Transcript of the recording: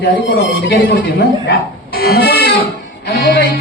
ಯಾರಿಗೆ ಕೊಡೋ, ಹುಡುಗಿಯರಿಗೆ ಕೊಡ್ತೀನ? ಅನುಭವ ಇಲ್ಲ. ಅನುಭವ.